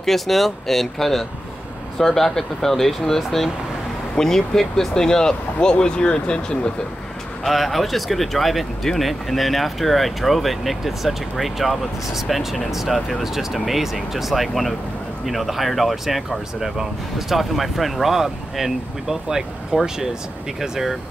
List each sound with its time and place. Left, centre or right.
0.0 s speech: centre; by 6.7 s left
7.4 s speech: centre